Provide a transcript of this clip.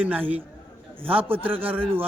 नाही. ह्या पत्रकारांनी.